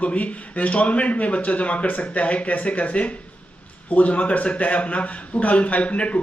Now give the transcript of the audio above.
को भी इंस्टॉलमेंट में बच्चा जमा कर सकता है। कैसे कैसे वो जमा कर सकता है अपना 2500,